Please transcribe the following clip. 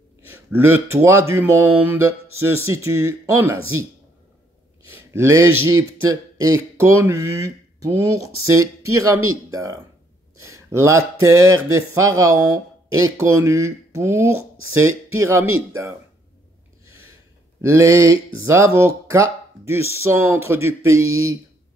Le toit du monde se situe en Asie. L'Égypte est connue pour ses pyramides. La terre des pharaons est connue pour ses pyramides. Les avocats du centre du pays.